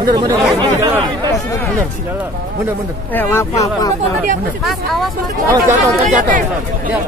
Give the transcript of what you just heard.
Mundur, mundur, mundur. Mundur, mundur. Ya, maaf, maaf, maaf. Mas, awas, Mas. Awas jatuh, jatuh. Ya.